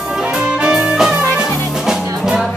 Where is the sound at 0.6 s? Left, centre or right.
Centre.